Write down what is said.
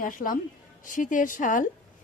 আসলাম শীতের শাল।